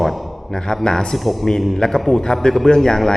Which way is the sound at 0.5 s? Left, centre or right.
Centre.